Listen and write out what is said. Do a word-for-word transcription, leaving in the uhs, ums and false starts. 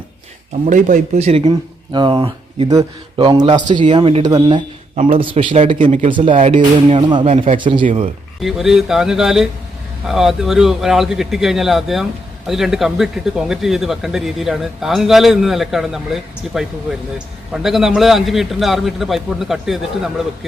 നമ്മുടെ ഈ പൈപ്പ് ശരിക്കും ആ, ഇത് ലോങ് ലാസ്റ്റ് ചെയ്യാൻ വേണ്ടിയിട്ട് തന്നെ നമ്മളത് സ്പെഷ്യലായിട്ട് കെമിക്കൽസിൽ ആഡ് ചെയ്ത് തന്നെയാണ് മാനുഫാക്ചറിങ് ചെയ്യുന്നത്. ഈ ഒരു താങ്ങുകാല് അത് ഒരു ഒരാൾക്ക് കിട്ടിക്കഴിഞ്ഞാൽ അദ്ദേഹം അതിൽ രണ്ട് കമ്പി ഇട്ടിട്ട് കോൺക്രീറ്റ് ചെയ്ത് വെക്കേണ്ട രീതിയിലാണ് താങ്ങുകാല് എന്ന നിലക്കാണ് നമ്മൾ ഈ പൈപ്പ് വരുന്നത്. പണ്ടൊക്കെ നമ്മൾ അഞ്ച് മീറ്ററിന്റെ ആറ് മീറ്ററിന്റെ പൈപ്പ് കൊണ്ട് കട്ട് ചെയ്തിട്ട് നമ്മൾ വെക്കുക.